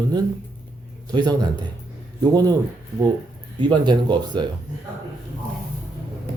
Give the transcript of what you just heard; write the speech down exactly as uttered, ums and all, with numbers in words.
더 이상은 안 돼. 요거는 뭐 위반되는 거 없어요.